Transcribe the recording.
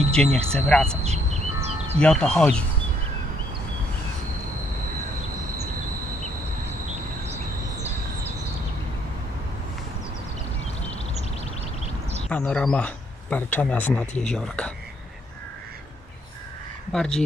Nigdzie nie chce wracać. I o to chodzi. Panorama Parczana z nad jeziorka. Bardziej